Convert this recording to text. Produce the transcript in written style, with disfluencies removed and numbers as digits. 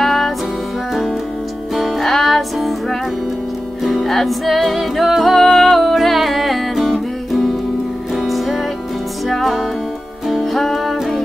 As a friend, as a friend, as an old enemy. Take your time, hurry.